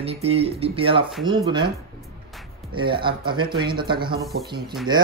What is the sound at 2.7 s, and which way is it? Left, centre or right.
Speech, centre.